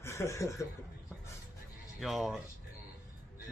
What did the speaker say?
いやー。